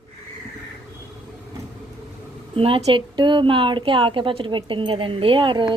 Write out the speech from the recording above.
మా చెట్టు మామిడికాయ ఆవకాయ పచ్చడి పెట్టాను కదండి, ఆ రోజు.